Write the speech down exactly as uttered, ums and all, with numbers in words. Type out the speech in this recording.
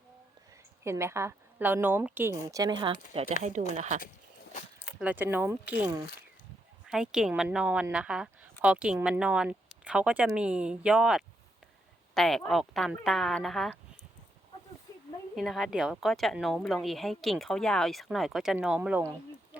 เห็นไหมคะ เราโน้มกิ่งใช่ไหมคะ เดี๋ยวจะให้ดูนะคะ เราจะโน้มกิ่ง ให้กิ่งมันนอนนะคะ พอกิ่งมันนอนเขาก็จะมียอดแตกออกตามตานะคะ นี่นะคะ เดี๋ยวก็จะโน้มลงอีกให้กิ่งเขายาวอีกสักหน่อยก็จะโน้มลง